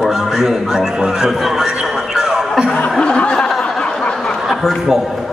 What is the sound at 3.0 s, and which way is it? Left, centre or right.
Snicker, left.